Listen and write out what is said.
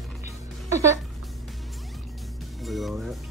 Look at all that.